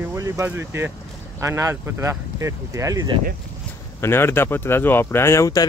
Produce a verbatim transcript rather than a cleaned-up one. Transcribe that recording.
ઓલી બાજુ છે આના આજ પતરા ઠેઠ સુધી હાલી જાય અને અડધા પતરા જો આપણે અહીંયા ઉતારી.